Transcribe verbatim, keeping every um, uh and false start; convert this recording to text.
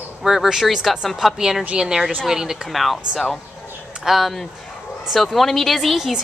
We're, we're sure he's got some puppy energy in there just waiting to come out. So, um, so if you want to meet Izzy, he's